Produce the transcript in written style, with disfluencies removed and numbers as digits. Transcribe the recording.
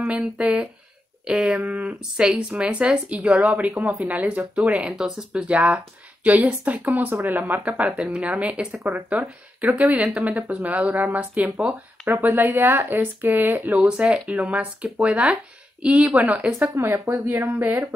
6 meses y yo lo abrí como a finales de octubre, entonces pues ya yo ya estoy como sobre la marca para terminarme este corrector. Creo que evidentemente pues me va a durar más tiempo, pero pues la idea es que lo use lo más que pueda. Y bueno, esta, como ya pudieron ver,